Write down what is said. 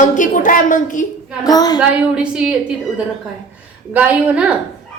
Monkey कुठं आहे monkey? गाय एवढीसी ती उधर रखा है. गाय हो ना.